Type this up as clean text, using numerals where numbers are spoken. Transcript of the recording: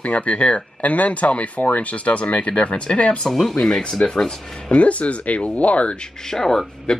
up your hair, and then tell me 4 inches doesn't make a difference. It absolutely makes a difference. And this is a large shower. The